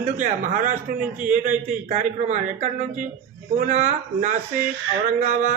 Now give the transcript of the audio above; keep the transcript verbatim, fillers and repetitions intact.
అందుకే మహారాష్ట్ర నుంచి ఏదైతే ఈ కార్యక్రమాలు ఎక్కడి నుంచి పూనా, నాసిక్, ఔరంగాబాద్.